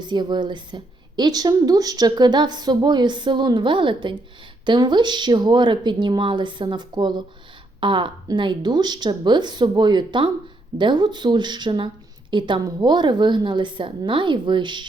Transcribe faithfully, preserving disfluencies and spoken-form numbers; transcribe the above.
З'явилися. І чим дужче кидав собою Силун велетень, тим вищі гори піднімалися навколо, а найдужче бив собою там, де Гуцульщина, і там гори вигналися найвищі.